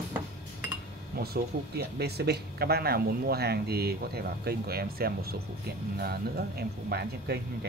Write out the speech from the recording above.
Một số phụ kiện PCB, các bác nào muốn mua hàng thì có thể vào kênh của em xem một số phụ kiện nữa em cũng bán trên kênh.